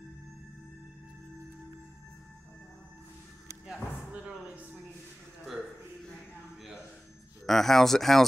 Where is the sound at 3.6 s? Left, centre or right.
Centre.